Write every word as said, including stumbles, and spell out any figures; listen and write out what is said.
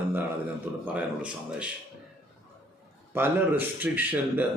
എന്താണ് അതിനകത്തോട് പറയാനുള്ള സന്ദേശം? പല റെസ്ട്രിക്ഷന്റെ.